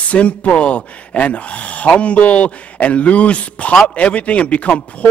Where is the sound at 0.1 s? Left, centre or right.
Left.